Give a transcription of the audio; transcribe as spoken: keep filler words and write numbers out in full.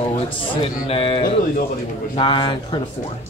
It's sitting at nine, crit of four.